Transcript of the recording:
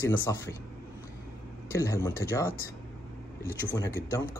نصفي كل هالمنتجات اللي تشوفونها قدامكم.